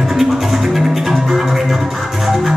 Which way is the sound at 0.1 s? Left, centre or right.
Centre.